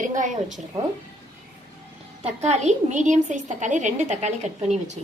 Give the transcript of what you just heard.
பெருங்காயம் வச்சுருக்கோம். தக்காளி மீடியம் சைஸ் தக்காளி 2 தக்காளி கட் பண்ணி வச்சுருக்கோம்.